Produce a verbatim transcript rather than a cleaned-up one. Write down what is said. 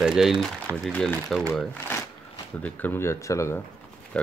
Fragile material लिखा हुआ है, तो देखकर मुझे अच्छा लगा।